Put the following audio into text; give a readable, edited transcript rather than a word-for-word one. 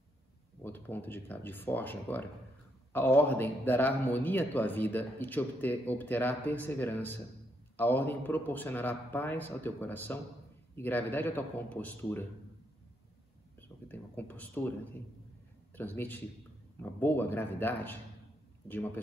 Outro ponto de forja agora. A ordem dará harmonia à tua vida e te obterá perseverança. A ordem proporcionará paz ao teu coração e gravidade à tua compostura. Pessoa que tem uma compostura, que transmite uma boa gravidade de uma pessoa.